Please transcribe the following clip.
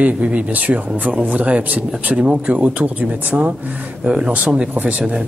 Oui, bien sûr. On voudrait absolument qu'autour du médecin, l'ensemble des professionnels.